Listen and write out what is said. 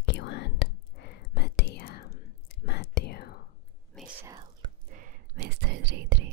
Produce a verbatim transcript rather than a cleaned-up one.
Q and Mattia, Matthew, Michelle, Mister Dridri.